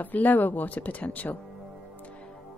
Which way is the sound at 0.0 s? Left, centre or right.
Left.